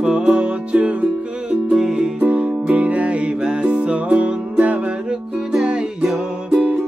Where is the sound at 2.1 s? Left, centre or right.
Right.